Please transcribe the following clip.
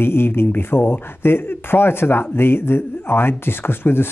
The evening before. Prior to that, I discussed with the